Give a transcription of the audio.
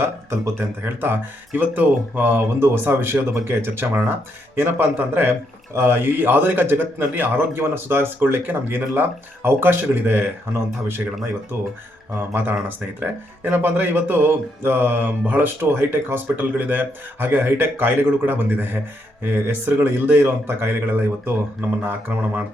ತಲುಪುತ್ತೆ ಅಂತ ಹೇಳ್ತಾ ಇವತ್ತು ಒಂದು ಹೊಸ ವಿಷಯದ ಬಗ್ಗೆ ಚರ್ಚೆ ಮಾಡೋಣ. ಏನಪ್ಪಾ ಅಂತಂದ್ರೆ, ಈ ಆಧುನಿಕ ಜಗತ್ತಿನಲ್ಲಿ ಆರೋಗ್ಯವನ್ನು ಸುಧಾರಿಸಿಕೊಳ್ಳಿಕ್ಕೆ ನಮ್ಗೆ ಏನೆಲ್ಲ ಅವಕಾಶಗಳಿದೆ ಅನ್ನುವಂಥ ವಿಷಯಗಳನ್ನ ಇವತ್ತು ಮಾತಾಡೋಣ ಸ್ನೇಹಿತರೆ. ಏನಪ್ಪಾ ಅಂದ್ರೆ, ಇವತ್ತು ಬಹಳಷ್ಟು ಹೈಟೆಕ್ ಹಾಸ್ಪಿಟಲ್ಗಳಿದೆ, ಹಾಗೆ ಹೈಟೆಕ್ ಕಾಯಿಲೆಗಳು ಕೂಡ ಬಂದಿದೆ. ಹೆಸರುಗಳು ಇಲ್ಲದೆ ಇರುವಂಥ ಕಾಯಿಲೆಗಳೆಲ್ಲ ಇವತ್ತು ನಮ್ಮನ್ನ ಆಕ್ರಮಣ ಮಾಡ್ತಾ.